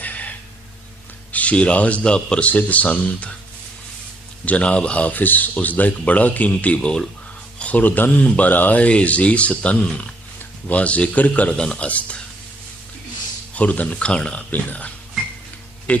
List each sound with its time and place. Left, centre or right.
0.0 s gasp: left
1.3 s speech: left
4.4 s speech: left
6.7 s speech: centre
7.6 s speech: left
11.5 s speech: centre
13.5 s speech: left